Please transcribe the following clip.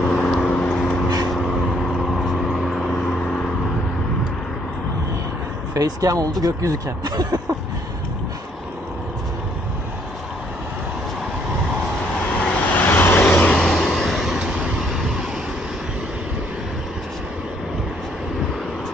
Facecam oldu, gökyüzü cam.